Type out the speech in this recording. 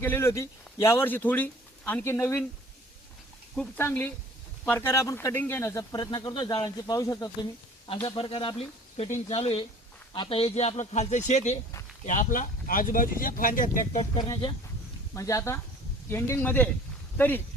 केलेली होती. यावर्षी थोडी आणखी नवीन खूप चांगली प्रकारे आपण कटिंग घेण्याचा प्रयत्न करतो झाडांची. पाहू शकता तुम्ही, अशा प्रकारे आपली कटिंग चालू आहे. आता हे जे आपलं खालचं शेत आहे, हे आपला आजूबाजूच्या फांद्या त्या कट करण्याच्या म्हणजे आता एंडिंगमध्ये तरी.